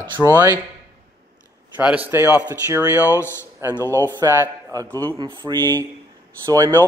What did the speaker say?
Troy, try to stay off the Cheerios and the low-fat, gluten-free soy milk.